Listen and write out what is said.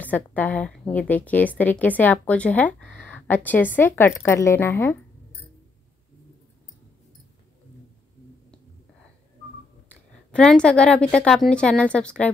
सकता है। ये देखिए, इस तरीके से आपको जो है अच्छे से कट कर लेना है। फ्रेंड्स, अगर अभी तक आपने चैनल सब्सक्राइब